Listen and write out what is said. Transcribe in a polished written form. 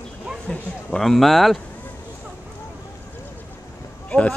وعمال. شايف.